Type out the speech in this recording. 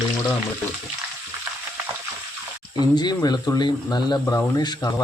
കൂടെ നമ്മൾ കൊടുത്തു. ഇഞ്ചിയും വെളുത്തുള്ളിയും നല്ല ബ്രൗണിഷ് കളർ.